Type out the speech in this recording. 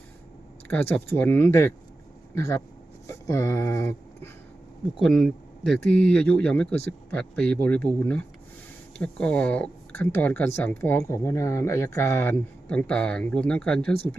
การสอบสวนเด็ก นะครับ บุคคลเด็กที่อายุยังไม่เกิน 18 ปีบริบูรณ์เนาะ แล้วก็ขั้นตอนการสั่งฟ้องของพนักงานอัยการต่างๆ รวมทั้งการชันสูตร